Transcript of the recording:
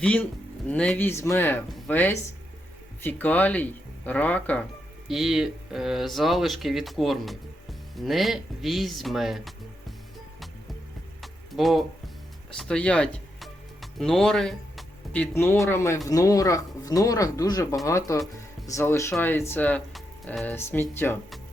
Він не візьме весь фекалій рака і залишки від кормів. Не візьме. Бо стоять нори, під норами, в норах. В норах дуже багато залишається сміття.